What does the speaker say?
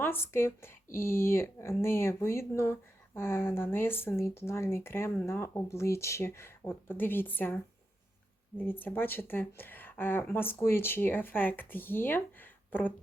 Маски і не видно нанесений тональний крем на обличчі. От, подивіться, дивіться, бачите, маскуючий ефект є.